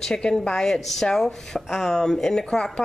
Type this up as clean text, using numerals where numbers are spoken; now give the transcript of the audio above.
Chicken by itself in the crock pot.